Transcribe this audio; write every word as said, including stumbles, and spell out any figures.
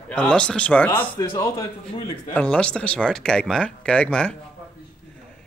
Een lastige zwart. Het laatste is altijd het moeilijkste, hè? Een lastige zwart. Kijk maar, kijk maar.